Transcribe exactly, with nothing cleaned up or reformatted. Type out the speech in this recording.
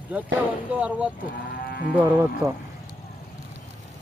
ಜೊತೆ ಒಂದು ಅರವತ್ತು. ಒಂದು ಅರವತ್ತು.